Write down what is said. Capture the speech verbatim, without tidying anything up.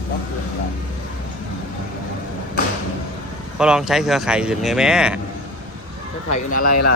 ก็ลองใช้เครือข่ายอื่นไงแม่ จะถ่ายอื่นอะไรล่ะ